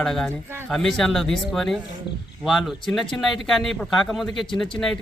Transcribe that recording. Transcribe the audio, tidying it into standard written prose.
కానీ కమిషన్లు తీసుకొని వాళ్ళు చిన్న చిన్న ఇటుకాన్ని ఇప్పుడు కాకముందుకే చిన్న చిన్న.